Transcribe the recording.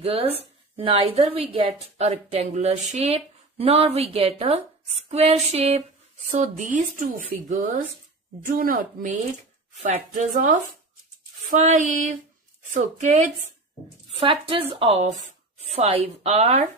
Figures, neither we get a rectangular shape nor we get a square shape. So these two figures do not make factors of 5. So kids, factors of 5 are.